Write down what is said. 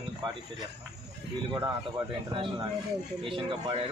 Participate చేస్తున్నాం. వీళ్ళు కూడా నాతో పాటు international Asian cup ఆడారు.